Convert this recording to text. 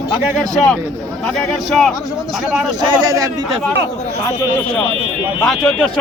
পাকা 1100, পাকা 1100, পাকা 1200, 1400, 1400।